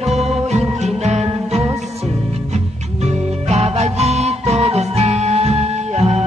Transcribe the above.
Inclinándose, mi caballito 2 días.